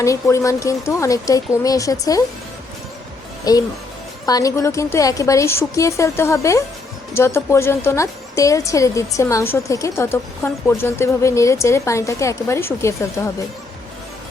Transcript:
পানির পরিমাণ কিন্তু অনেকটাই কমে এসেছে। এই পানিগুলো কিন্তু একেবারেই শুকিয়ে ফেলতে হবে। যত পর্যন্ত না তেল ছেড়ে দিচ্ছে মাংস থেকে ততক্ষণ পর্যন্ত এভাবে নেড়ে চেড়ে পানিটাকে একেবারে শুকিয়ে ফেলতে হবে।